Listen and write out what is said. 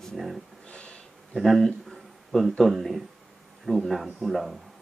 นะ ฉะนั้นเบื้องต้นเนี่ย รูปนามของเรา